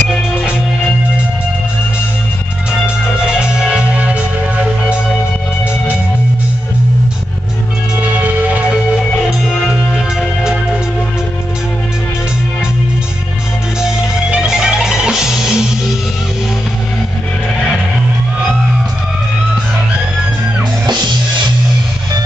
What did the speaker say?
(no speech)